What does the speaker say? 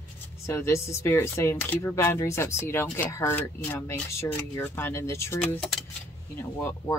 So this is Spirit saying keep your boundaries up so you don't get hurt. You know, make sure you're finding the truth. You know, what